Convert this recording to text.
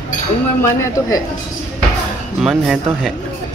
मन है तो है। मन है तो है।